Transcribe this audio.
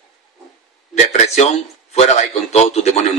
Depresión, fuera de ahí con todos tus demonios.